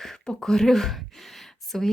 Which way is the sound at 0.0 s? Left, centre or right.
Centre.